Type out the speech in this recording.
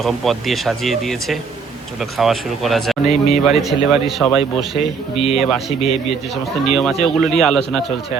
রকম পদ দিয়ে সাজিয়ে দিয়েছে। চলো খাওয়া শুরু করা যায়। মানে মেয়ে বাড়ি ছেলে বাড়ি সবাই বসে বিয়ে বাসি বিয়ে বিয়ের যে সমস্ত নিয়ম আছে ওগুলো নিয়ে আলোচনা চলছে।